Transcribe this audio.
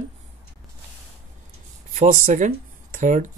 First, second, third.